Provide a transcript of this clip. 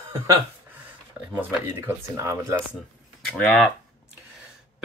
Ich muss mal eh kurz den Arm entlassen. Ja.